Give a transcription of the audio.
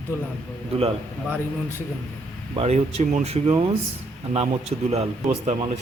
দুলাল। দুলাল। বাড়ি মুন্সিগঞ্জ। বাড়ি হচ্ছে মুন্সিগঞ্জ, আর নাম হচ্ছে দুলাল। অবস্থা।